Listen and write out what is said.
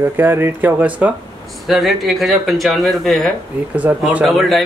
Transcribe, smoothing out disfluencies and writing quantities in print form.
क्या रेट क्या होगा इसका? सर रेट 1095 रुपये है। 1095। और डबल डाई।